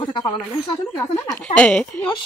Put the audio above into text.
Você tá falando aí, a gente tá achando graça, né, Nata? É. Oxi.